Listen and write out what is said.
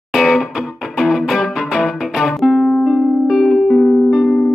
(no speech)